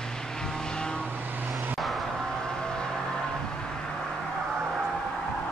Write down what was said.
(no speech)